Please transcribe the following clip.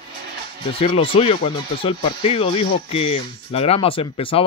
decir lo suyo cuando empezó el partido. Dijo que la grama se empezaba